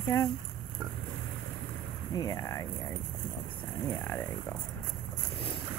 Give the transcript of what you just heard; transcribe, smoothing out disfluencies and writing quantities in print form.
Sam? Yeah, yeah, there you go.